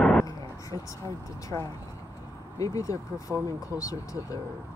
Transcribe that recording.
It's hard to track. Maybe they're performing closer to their